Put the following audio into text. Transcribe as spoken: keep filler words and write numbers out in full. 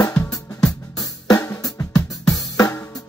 (no speech)